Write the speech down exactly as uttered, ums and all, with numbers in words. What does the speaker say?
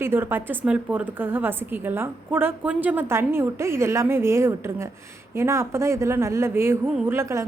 இதோட பச்சை ஸ்மெல் போகிறதுக்காக வசக்கிக்கலாம். கூட கொஞ்சமாக தண்ணி விட்டு இது எல்லாமே வேக விட்டுருங்க. ஏன்னா அப்போ தான் இதெல்லாம் நல்லா வேகும். உருளைக்கிழங்கு.